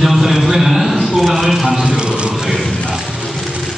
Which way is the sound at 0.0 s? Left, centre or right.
Centre.